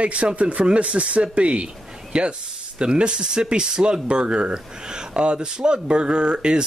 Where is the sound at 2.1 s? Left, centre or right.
Centre.